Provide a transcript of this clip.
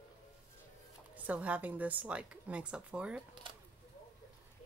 So having this like makes up for it.